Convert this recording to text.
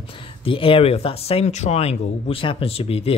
The area of that same triangle, which happens to be this.